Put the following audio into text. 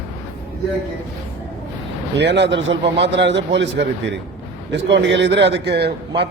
ಇಲ್ಲಿ ಏನಾದರೂ ಸ್ವಲ್ಪ ಮಾತನಾಡಿದ್ರೆ ಪೊಲೀಸ್ ಕರಿತೀರಿ. ಡಿಸ್ಕೌಂಟ್ ಗೆಲ್ಲಿದ್ರೆ ಅದಕ್ಕೆ.